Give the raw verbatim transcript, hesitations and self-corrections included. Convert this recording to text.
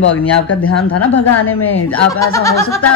नहीं, आपका ध्यान था ना भगाने में, आप ऐसा हो सकता है।